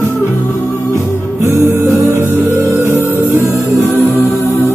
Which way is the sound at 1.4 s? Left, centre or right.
Right.